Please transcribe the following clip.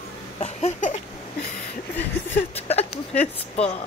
Miss Bob.